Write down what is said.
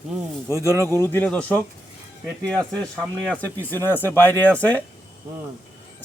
তো ওই ধরনের গরু দিলে দর্শক পেটে আছে, সামনে আছে, পিছনে আছে, বাইরে আছে।